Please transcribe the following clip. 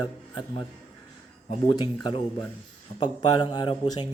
At mabuting kalooban. Mapagpalang araw po sa inyo.